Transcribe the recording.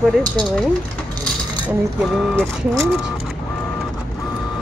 What he's doing, and he's giving you your change.